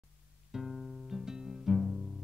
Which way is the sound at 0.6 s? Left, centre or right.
Centre.